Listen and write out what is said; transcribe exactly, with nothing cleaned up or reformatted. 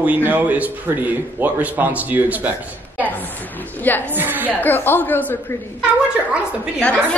We know is pretty, what response do you expect? Yes. Yes. Yes. Girl, all girls are pretty. I want your honest opinion.